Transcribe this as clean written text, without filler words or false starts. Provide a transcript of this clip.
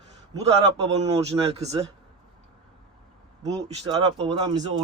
Bu da Arap Baba'nın orijinal kızı. Bu işte Arap Baba'dan bize.